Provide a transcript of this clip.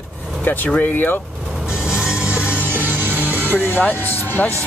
Got your radio. Pretty nice.